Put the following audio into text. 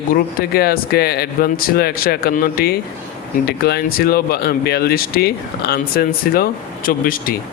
Group থেকে আজকে advance ছিল 151টি, ডিক্লাইন ছিল 42টি, আনসেন্স ছিল 24টি।